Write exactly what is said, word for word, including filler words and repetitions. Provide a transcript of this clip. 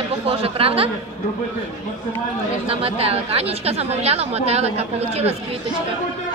Похоже, правда? Як на метелика. Анічка замовляла метелика, получилась квіточка.